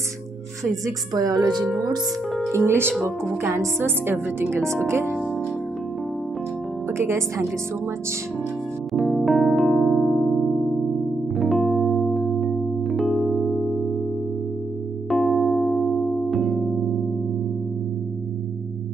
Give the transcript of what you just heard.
Physics, biology notes, English workbook answers, everything else. Okay guys, thank you so much.